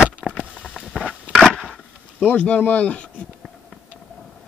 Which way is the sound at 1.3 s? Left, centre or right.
Centre.